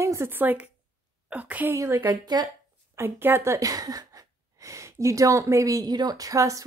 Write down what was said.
It's like, okay, like I get that maybe you don't trust.